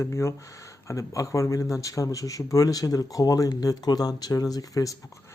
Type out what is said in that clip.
Hani akvaryum elinden çıkarmaya çalışıyor. Böyle şeyleri kovalayın Letgo'dan, çevrenizdeki Facebook.